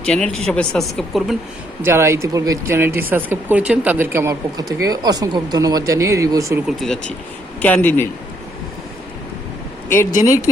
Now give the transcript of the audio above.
চ্যানেলটি সবাই সাবস্ক্রাইব করবেন। যারা ইতিপূর্বে চ্যানেলটি সাবস্ক্রাইব করেছেন তাদেরকে আমার পক্ষ থেকে অসংখ্য ধন্যবাদ জানিয়ে রিভিউ শুরু করতে যাচ্ছি। ক্যান্ডিনিল এর জেনেরিক।